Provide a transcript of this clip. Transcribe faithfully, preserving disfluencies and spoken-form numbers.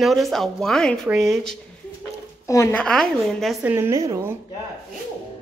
Notice a wine fridge on the island that's in the middle. Yeah. Ooh.